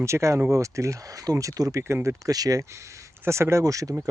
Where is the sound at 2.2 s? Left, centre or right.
Right.